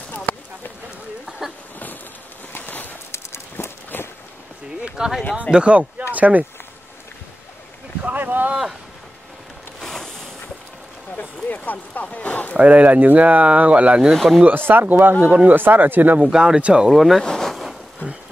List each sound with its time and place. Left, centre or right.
0.3 s clip-clop: left
1.4 s boat: centre
2.5 s a sound: left
4.8 s a sound: centre
5.5 s speech: centre
8.0 s boat: right
9.8 s a sound: centre
11.1 s speech: left
12.5 s speech: right
14.1 s speech: centre
14.7 s speech: right
16.2 s speech: centre
16.9 s speech: centre
17.2 s zipper: centre